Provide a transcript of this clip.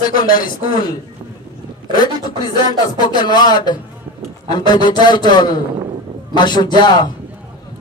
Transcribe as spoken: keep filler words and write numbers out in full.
Secondary School, ready to present a spoken word and by the title Mashujaa.